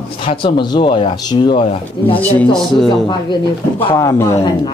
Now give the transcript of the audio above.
他这么弱呀，虚弱呀，已经是画面。